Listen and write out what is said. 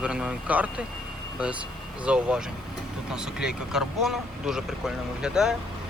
Дверної карти без зауважень. Тут у нас оклейка карбону, дуже прикольно виглядає.